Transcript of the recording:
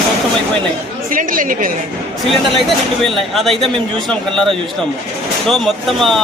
మొత్తం అయిపోయినాయి. సిలిండర్లు ఎన్ని పోయినాయి? సిలిండర్లు అయితే 2 పేలినాయి. అదైతే మేము చూసినాం, కళ్ళారా చూసినాము. సో మొత్తం.